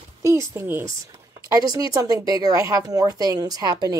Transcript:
These thingies. I just need something bigger. I have more things happening.